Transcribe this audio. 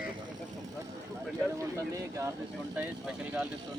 ఉంటుంది, గ్యాలరీస్ ఉంటాయి, special galleries.